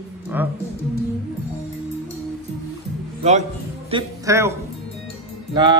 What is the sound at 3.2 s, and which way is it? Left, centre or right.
Speech, right.